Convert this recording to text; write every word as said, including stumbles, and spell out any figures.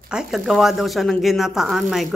Ay, gagawa daw siya ng ginataan. My.